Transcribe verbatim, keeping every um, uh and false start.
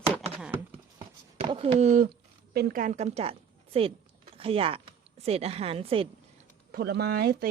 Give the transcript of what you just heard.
เศษอาหาร ก็คือเป็นการกำจัดเศษขยะ เศษอาหารเศษ ผลไม้เศ